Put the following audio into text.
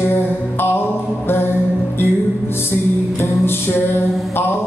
All that you see and share all.